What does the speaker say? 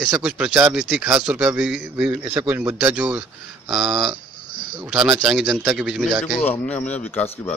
ऐसा कुछ प्रचार नीति खास तौर पे अभी भी ऐसा कुछ मुद्दा जो उठाना चाहेंगे जनता के बीच में जाके? देखो, हमने हमेशा विकास की बात।